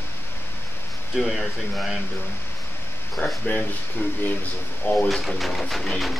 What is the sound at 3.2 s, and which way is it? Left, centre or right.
Speech, left.